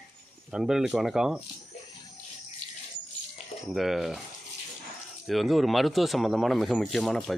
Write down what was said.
நண்பர்களுக்கு வணக்கம். இது வந்து ஒரு மருத்துவ சம்பந்தமான மிக முக்கியமான பதிவு.